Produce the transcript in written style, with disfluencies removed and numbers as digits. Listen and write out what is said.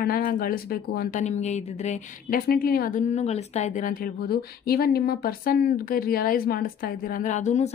ಹಣನ ಗಳಿಸ್ಬೇಕು ಅಂತ ನಿಮಗೆ ಇದ್ದಿದ್ರೆ ಡೆಫಿನೆಟ್ಲಿ ನೀವು ಅದನ್ನು ಗಳಿಸ್ತಾ ಇದ್ದೀರಾ ಅಂತ ಹೇಳ್ಬೋದು. ಈವನ್ ನಿಮ್ಮ ಪರ್ಸನ್ಗೆ ರಿಯಲೈಸ್ ಮಾಡಿಸ್ತಾ ಇದ್ದೀರಾ ಅಂದರೆ ಅದನ್ನು.